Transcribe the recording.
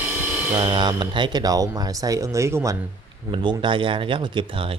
Và mình thấy cái độ mà xay ưng ý của mình buông tay ra nó rất là kịp thời.